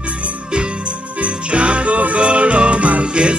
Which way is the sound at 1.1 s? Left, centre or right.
Right.